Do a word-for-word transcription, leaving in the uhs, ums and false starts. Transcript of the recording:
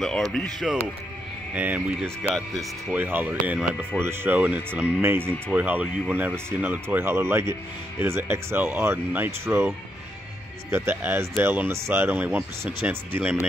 The R V show, and we just got this toy hauler in right before the show, and it's an amazing toy hauler. You will never see another toy hauler like it. It is an X L R Nitro. It's got the Azdel on the side, only one percent chance of delamination.